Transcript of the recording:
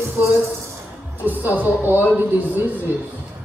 First to suffer all the diseases.